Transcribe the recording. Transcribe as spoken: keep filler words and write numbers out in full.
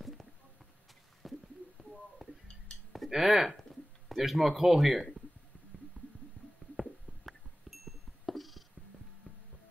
Yeah, there's more coal here.